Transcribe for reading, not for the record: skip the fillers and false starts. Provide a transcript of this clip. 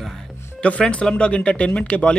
रहा है। तो friends, Slumdog entertainment के।